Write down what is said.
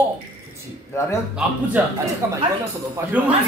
좋지. 라면? 나쁘지 않아. 아 잠깐만, 이러면서 너 빠져. 이러면.